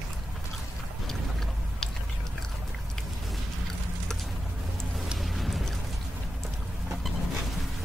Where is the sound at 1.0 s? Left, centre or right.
Centre.